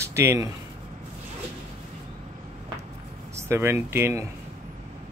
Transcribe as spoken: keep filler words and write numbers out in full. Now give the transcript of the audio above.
Sixteen, seventeen.